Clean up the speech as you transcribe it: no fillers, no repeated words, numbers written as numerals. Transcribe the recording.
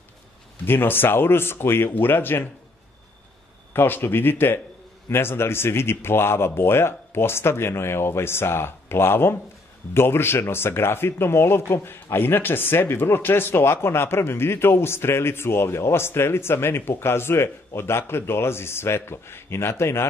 Dinosaurus koji je urađen, kao što vidite, ne znam da li se vidi plava boja, postavljeno je sa plavom, dovršeno sa grafitnom olovkom, a inače sebi vrlo često ovako napravim, vidite ovu strelicu ovde, ova strelica meni pokazuje odakle dolazi svetlo i na taj način